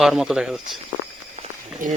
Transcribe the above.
মতো দেখা যাচ্ছে।